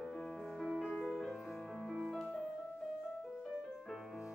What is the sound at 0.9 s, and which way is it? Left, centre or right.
Music, centre.